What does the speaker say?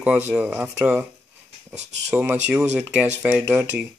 Because after so much use it gets very dirty.